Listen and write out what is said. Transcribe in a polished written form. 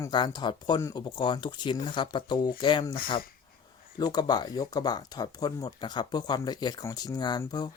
การถอดพ่นอุปกรณ์ทุกชิ้นนะครับ ประตูแก้มนะครับ ลูกกระบะยกกระบะถอดพ่นหมดนะครับ เพื่อความละเอียดของชิ้นงานเพื่อ